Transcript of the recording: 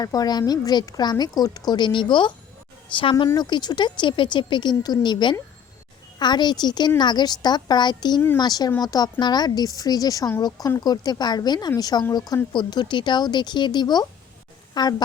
তারপরে আমি bread ক্রামে coat করে নিব। সামান্য কিছুটা চেপে চেপে কিন্তু নেবেন। আর এই চিকেন নাগেটসটা প্রায় 3 মাসের মতো আপনারা ডিপ ফ্রিজে সংরক্ষণ করতে পারবেন। আমি সংরক্ষণ পদ্ধতিটাও দেখিয়ে দিব। আর